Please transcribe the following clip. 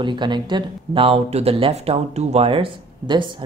Connected. Now to the left out two wires, this